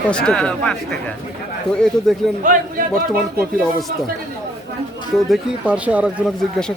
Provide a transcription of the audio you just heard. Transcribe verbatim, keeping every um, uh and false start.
পাঁচ টাকা। পাঁচ টাকা। তো এই তো দেখলেন বর্তমান কপির অবস্থা। তো দেখি পার্শ্বে আর একজনকে জিজ্ঞাসা।